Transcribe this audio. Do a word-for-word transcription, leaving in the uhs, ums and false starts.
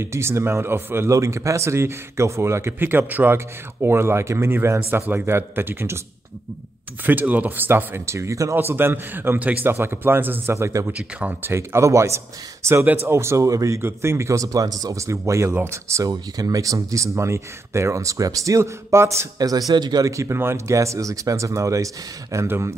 Decent amount of uh, loading capacity. Go for like a pickup truck or like a minivan, stuff like that, that you can just fit a lot of stuff into. You can also then um, take stuff like appliances and stuff like that, which you can't take otherwise. So that's also a really good thing, because appliances obviously weigh a lot. So you can make some decent money there on scrap steel. But as I said, you gotta keep in mind gas is expensive nowadays, and um,